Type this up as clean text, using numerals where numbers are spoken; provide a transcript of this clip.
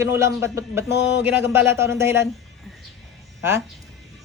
Kinulam, ba't mo ginagambala to? Anong dahilan? Ha?